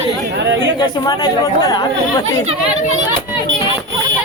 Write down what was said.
अरे ही कशी मानायची बघ ना.